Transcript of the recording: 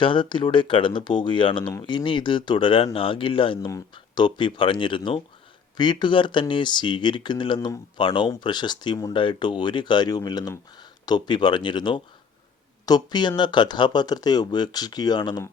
വിഷാദത്തിലൂടെ കടന്നു പോവുകയാണെന്നും ഇനി ഇത് തുടരാനാകില്ല എന്നും തൊപ്പി പറഞ്ഞിരുന്നു. വീട്ടുകാർ തന്നെ സ്വീകരിക്കുന്നില്ലെന്നും പണവും പ്രശസ്തിയും ഉണ്ടായിട്ട് ഒരു കാര്യവുമില്ലെന്നും തൊപ്പി പറഞ്ഞിരുന്നു. തൊപ്പി എന്ന കഥാപാത്രത്തെ ഉപേക്ഷിക്കുകയാണെന്നും.